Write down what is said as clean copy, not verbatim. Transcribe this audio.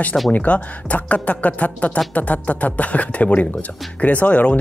하시다 보니까 타카 타카 타타 타타 타타 타타가 돼버리는 거죠. 그래서 여러분들.